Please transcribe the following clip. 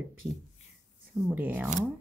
LP 선물이에요.